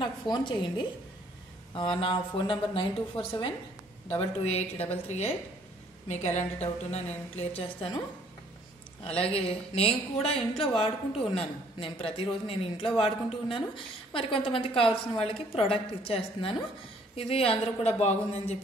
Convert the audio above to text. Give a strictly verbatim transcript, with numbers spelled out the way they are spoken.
నాకు ఫోన్ చేయండి. నా phone number nine two four seven double two eight double three eight. మీకు ఎలాంటి డౌట్ ఉన్నా నేను క్లియర్ చేస్తాను. అలాగే నేను కూడా ఇంట్లో వాడుకుంటూ ఉన్నాను. నేను ప్రతిరోజు నేను ఇంట్లో వాడుకుంటూ ఉన్నాను. మరి కొంతమంది కావాల్సిన వాళ్ళకి ప్రోడక్ట్ ఇచ్చేస్తున్నాను. ఇది అందరూ కూడా బాగుందని చెప్పి.